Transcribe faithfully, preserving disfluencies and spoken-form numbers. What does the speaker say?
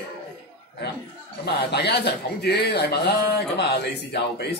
係啦，咁啊，大家一齊捧住啲禮物啦，咁啊，利是就俾。